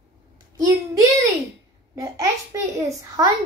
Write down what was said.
In Dili, the HP is